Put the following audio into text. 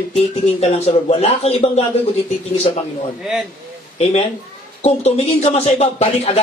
Titingin ka lang sa Lord. Wala kang ibang gagawin kundi titingin sa Panginoon. Amen. Amen? Kung tumingin ka man sa iba, balik agad.